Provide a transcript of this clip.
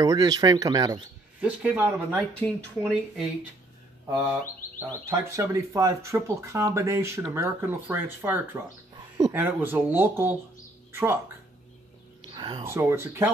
Where did this frame come out of? This came out of a 1928 Type 75 triple combination American LaFrance fire truck. And it was a local truck. Wow. So it's a